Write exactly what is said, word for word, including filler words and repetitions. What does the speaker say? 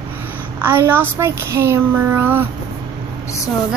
I lost my camera, so that.